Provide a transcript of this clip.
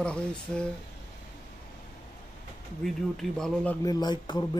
হয়েছে। ভিডিওটি ভালো লাগলে লাইক করবে।